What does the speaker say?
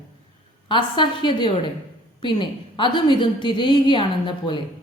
അസഹ്യതയോടെ, പിന്നെ അതും ഇതും തിരയുകയാണെന്ന പോലെ.